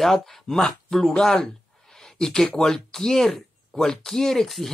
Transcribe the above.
más plural y que cualquier exigencia.